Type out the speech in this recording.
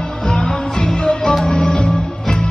Ramoncito.